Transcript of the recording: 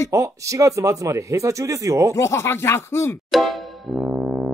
あ、4月末まで閉鎖中ですよ。うわ、ギャフン。